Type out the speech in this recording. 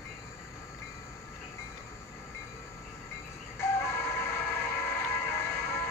(no speech)